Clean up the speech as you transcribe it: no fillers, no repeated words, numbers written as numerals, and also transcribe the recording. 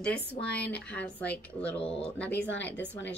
This one has like little nubbies on it. This one is